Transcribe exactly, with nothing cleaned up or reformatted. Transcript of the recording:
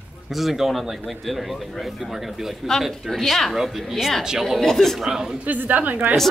This isn't going on like LinkedIn or anything, right? People aren't gonna be like, who's Um, that dirty yeah, scrub that eats yeah. the Jell-O off the ground? This is definitely going.